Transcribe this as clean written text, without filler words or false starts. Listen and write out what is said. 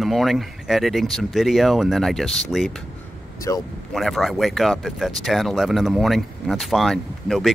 The morning, editing some video, and then I just sleep till whenever I wake up. If that's 10, 11 in the morning, that's fine. No big.